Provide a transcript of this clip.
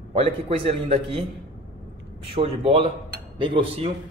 Olha que coisa linda aqui. Show de bola, bem grossinho.